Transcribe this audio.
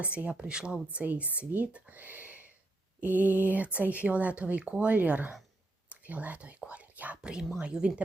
Я прийшла у цей світ, і цей фіолетовий колір я приймаю. Він